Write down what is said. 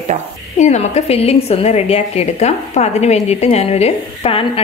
കേട്ടോ. ഇനി നമുക്ക് ഫില്ലിങ്സ് ഒന്ന് റെഡിയാക്കി എടുക്കാം. അപ്പോൾ അതിന് വേണ്ടിയിട്ട് ഞാനൊരു പാൻ